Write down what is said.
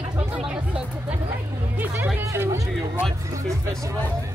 Straight through to your right for the food festival.